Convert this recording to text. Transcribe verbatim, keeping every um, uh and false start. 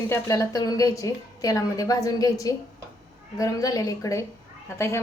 ते आपल्याला तळून घ्यायची, तेलामध्ये भाजून घ्यायची. गरम झालेली इकडे आता ह्या.